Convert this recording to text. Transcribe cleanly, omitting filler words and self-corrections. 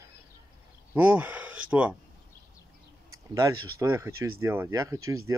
Ну что, дальше что я хочу сделать? Я хочу сделать.